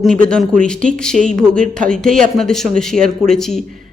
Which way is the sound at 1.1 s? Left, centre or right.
Right.